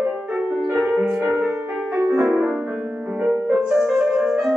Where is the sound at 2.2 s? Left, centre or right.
Centre.